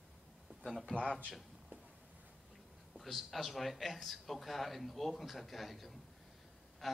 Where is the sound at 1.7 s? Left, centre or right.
Right.